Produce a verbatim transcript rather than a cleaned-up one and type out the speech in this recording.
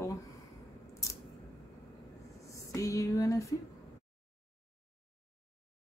See you in a few.